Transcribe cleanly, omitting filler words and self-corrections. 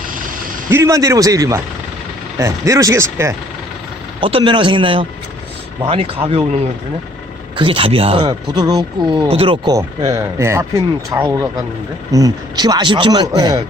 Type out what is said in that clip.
이리만 내려보세요, 이리만. 예, 내려오시겠어요? 예. 어떤 변화가 생겼나요? 많이 가벼우는 건데. 그게 답이야. 예, 부드럽고. 부드럽고. 예, 예. RPM 잘 올라갔는데. 지금 아쉽지만, 예.